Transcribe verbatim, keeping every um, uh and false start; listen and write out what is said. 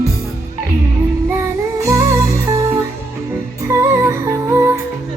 Na na na.